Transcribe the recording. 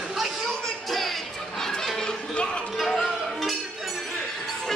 A human tent!